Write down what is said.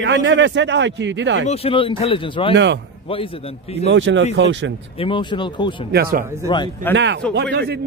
I never said IQ, did I? Emotional intelligence, right? No. What is it then? Please, emotional quotient. Emotional quotient. That's right. Right. Now, so what does it